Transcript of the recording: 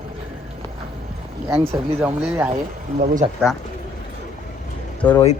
गँग सगळी जमलेली आहे, तुम्ही बघू शकता. तो रोहित.